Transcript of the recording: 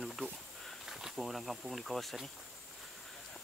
Duduk ataupun orang kampung di kawasan ni.